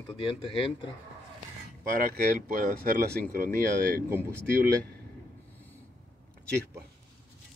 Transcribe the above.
Estos dientes entran para que él pueda hacer la sincronía de combustible chispa.